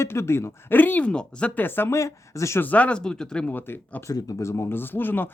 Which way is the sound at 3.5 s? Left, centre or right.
Left.